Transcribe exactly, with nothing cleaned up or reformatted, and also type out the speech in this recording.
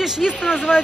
Їсти називається.